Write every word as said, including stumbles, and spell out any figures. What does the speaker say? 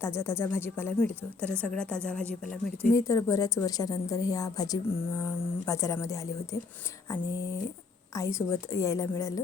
ताजा ताजा भाजीपाला मिळतो, तर सगळा ताजा भाजीपाला मिळतो. मी तर बऱ्याच वर्षानंतर ह्या भाजी बाजारामध्ये आले होते आणि आईसोबत यायला मिळालं.